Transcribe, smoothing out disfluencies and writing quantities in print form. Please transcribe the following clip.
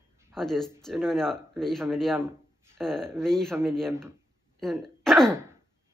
Faktiskt, nu menar jag vi-familjen. Vi-familjen.